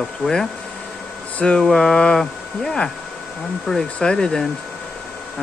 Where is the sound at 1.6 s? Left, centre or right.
Centre.